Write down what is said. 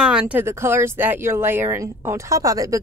To the colors that you're layering on top of it.